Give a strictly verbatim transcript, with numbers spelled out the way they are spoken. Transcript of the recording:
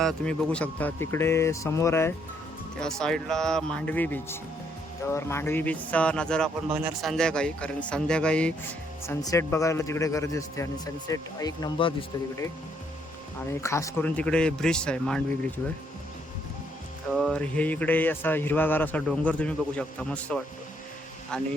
तुम्ही बघू शकता, तिकडे समोर आहे त्या साईडला मांडवी बीच. तर मांडवी बीचचा नजारा आपण बघणार संध्याकाळी, कारण संध्याकाळी सनसेट बघायला तिकडे गर्दी असते आणि सनसेट एक नंबर दिसतो तिकडे. आणि खास करून तिकडे ब्रिज आहे मांडवी ब्रिजवर. तर हे इकडे असा हिरवागार असा डोंगर तुम्ही बघू शकता, मस्त वाटतो. आणि.